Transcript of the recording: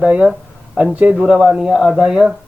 ಆದಾಯ, ಅಂಚೆ ದೂರವಾಣಿಯ ಆದಾಯ.